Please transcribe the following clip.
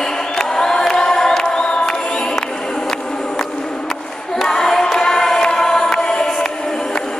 But I won't be blue like I always do.